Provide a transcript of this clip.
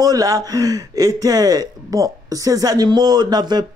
Là étaient, bon, ces animaux n'avaient